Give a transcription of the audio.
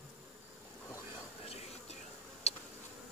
Yok ya, nereye gitti ya?